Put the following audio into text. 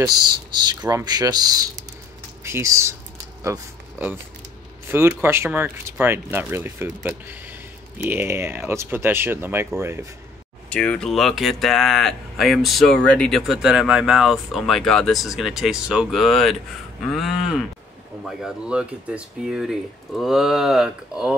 Scrumptious piece of food, question mark? It's probably not really food, but yeah, let's put that shit in the microwave. Dude, look at that. I am so ready to put that in my mouth. Oh my god, this is gonna taste so good. Mmm. Oh my god, look at this beauty. Look. Oh.